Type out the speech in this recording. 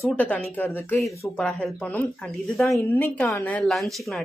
சூட்டை தணிக்கிறதுக்கு இது சூப்பராக ஹெல்ப் பண்ணும். அண்ட் இதுதான் இன்னைக்கான லஞ்சுக்கு நான்.